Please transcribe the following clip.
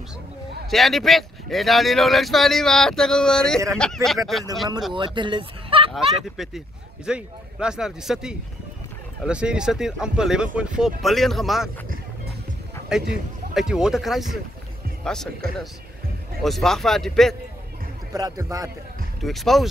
Sê aan die Pet, het al die nog niks van die water gehoor nie. Hier aan die Pet wat ons nou maar moet water is. Ja, sê die Petty. Jy sê, plaas naar die city. Hulle sê die city het amper 11.4 billion gemaak uit die water crisis. Was 'n kinders. Ons wag vir die Pet Te praat oor water. To expose.